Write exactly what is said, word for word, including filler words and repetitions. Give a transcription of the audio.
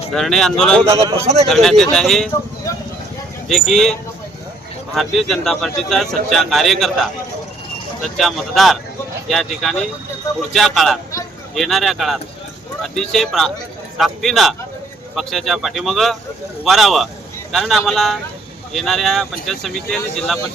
धरणे आंदोलन करण्यात येत आहे, जे की भारतीय जनता पार्टीचा सच्चा कार्यकर्ता, सच्चा मतदार या ठिकाणी पुढच्या काळात, येणाऱ्या काळात अतिशय प्रा ताकदीनं पक्षाच्या पाठीमागं उभा राहावं, कारण आम्हाला येणाऱ्या पंचायत समिती आणि जिल्हा परिषद.